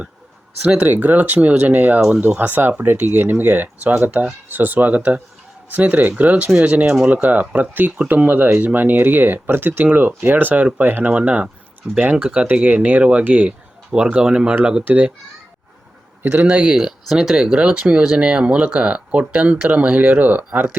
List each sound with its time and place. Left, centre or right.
0.8 s speech: right
12.6 s speech: right; by 14.8 s centre
16.2 s speech: right
16.6 s speech: centre; by 20.7 s right